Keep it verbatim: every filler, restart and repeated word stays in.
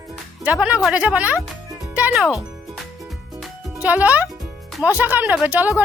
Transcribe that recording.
যাবা না ঘরে, যাবা না কেন? চলো, মশা কামড়াবে, চলো ঘরে।